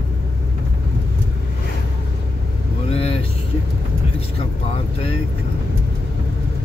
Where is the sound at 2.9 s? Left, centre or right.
Left.